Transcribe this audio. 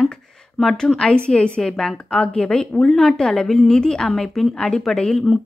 மற்றும் ICICI bank ஆகியவை உள்நாட்டு அளவில் நிதி அமைப்பின் அடிப்படையில்.